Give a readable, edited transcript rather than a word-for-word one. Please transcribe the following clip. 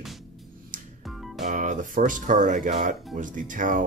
The first card I got was the Tau